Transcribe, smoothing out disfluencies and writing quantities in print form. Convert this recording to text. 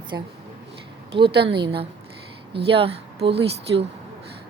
Ця плутанина. Я по листю.